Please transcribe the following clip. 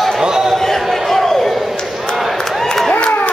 Uh-oh.